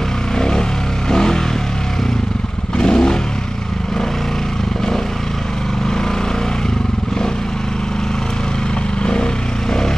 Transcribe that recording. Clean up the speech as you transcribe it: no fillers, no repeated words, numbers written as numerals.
(no speech)